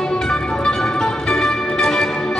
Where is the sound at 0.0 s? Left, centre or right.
Centre.